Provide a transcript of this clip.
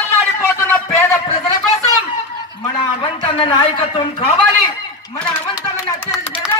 అల్లాడిపోతున్న పేద ప్రజల కోసం మన అవంతన్న నాయకత్వం కావాలి. మన అవంతన్న అత్యధిక.